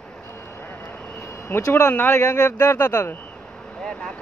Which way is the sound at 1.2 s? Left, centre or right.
Left.